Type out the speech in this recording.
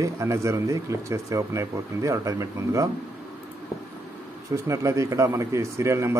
Annexure ఉంది, click చేస్తే open అయిపోతుంది అడ్వర్టైజ్మెంట్. ముందుగా చూసినట్లయితే ఇక్కడ మనకి సీరియల్ నెంబర్.